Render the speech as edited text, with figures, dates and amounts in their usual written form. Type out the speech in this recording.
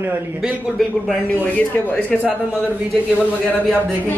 वाली है। बिल्कुल बिल्कुल ब्रांड न्यू होगी। इसके साथ हम अगर वीजे केबल वगैरह भी आप देखेंगे।